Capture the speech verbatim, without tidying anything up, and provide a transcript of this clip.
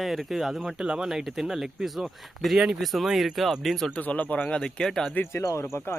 இருக்குது, அது மட்டும் இல்லாமல் நைட்டு தின்ன லெக் பீஸும் பிரியாணி பீஸும் தான் இருக்குது அப்படின்னு சொல்லிட்டு சொல்ல போகிறாங்க. அதை கேட்டு அதிர்ச்சியில் ஒரு பக்கம்.